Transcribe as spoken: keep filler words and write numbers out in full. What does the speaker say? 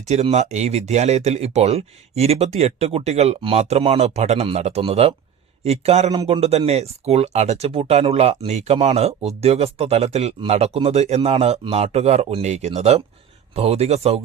ിരുന്ന ഈ വിദ്യാലയത്തിൽ ഇപ്പോൾ ഇരുപത്തിയെട്ട് കുട്ടികൾ മാത്രമാണ് പഠനം നടത്തുന്നത്. ഇക്കാരണം കൊണ്ടുതന്നെ സ്കൂൾ അടച്ചുപൂട്ടാനുള്ള നീക്കമാണ് ഉദ്യോഗസ്ഥ തലത്തിൽ നടക്കുന്നത് എന്നാണ് നാട്ടുകാർ ഉന്നയിക്കുന്നത്. ഭൗതിക സൗ.